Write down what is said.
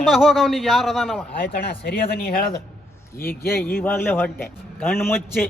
ಹೋಗ ಅವನಿಗೆ ಯಾರು ಅದಾನವ. ಆಯ್ತಣ್ಣ, ಸರಿ ಅದ ನೀ ಹೇಳೋದು. ಈಗ ಈವಾಗಲೇ ಹೊಂಟೆ ಕಣ್ಣು ಮುಚ್ಚಿ.